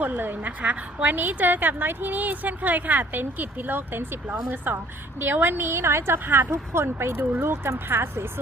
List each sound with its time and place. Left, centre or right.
0.0 s speech: right